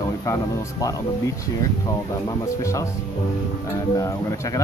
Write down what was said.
We found a little spot on the beach here called Mama's Fish House, and we're gonna check it out.